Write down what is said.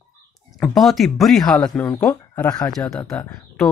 बहुत ही बुरी हालत में उनको रखा जाता था। तो।